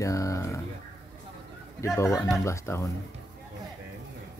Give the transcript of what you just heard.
Di bawah 16 tahun.